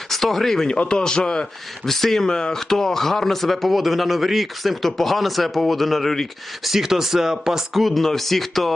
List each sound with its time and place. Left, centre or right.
0.1 s a man's voice: centre
1.9 s speech: centre
6.7 s speech: centre